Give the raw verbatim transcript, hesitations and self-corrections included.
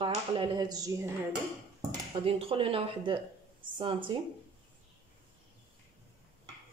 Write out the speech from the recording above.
عاقلة على هاد الجهة هذه. غادي ندخل هنا واحد سنتيم.